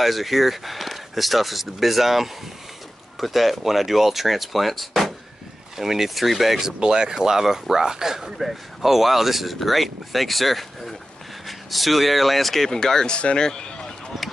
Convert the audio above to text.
Here. This stuff is the Bizom. Put that when I do all transplants. And we need 3 bags of black lava rock. 3 bags. Oh wow, this is great. Thanks, sir. Souliere Landscape and Garden Center.